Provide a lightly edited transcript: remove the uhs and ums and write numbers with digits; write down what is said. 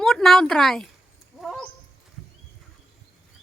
Mut naun trai.